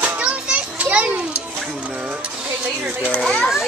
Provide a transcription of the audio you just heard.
Peanuts, you guys.